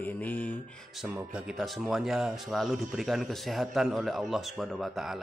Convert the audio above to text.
Ini. Semoga kita semuanya selalu diberikan kesehatan oleh Allah Subhanahu wa taala.